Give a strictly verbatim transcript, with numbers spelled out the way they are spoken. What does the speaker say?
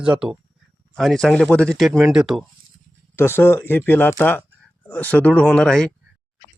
जातो आणि चांगल्या पद्धतीत ट्रीटमेंट देतो, तसं हे पिलं आता सदृढ होणार आहे.